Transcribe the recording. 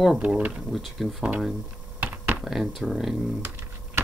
Scoreboard, which you can find by entering.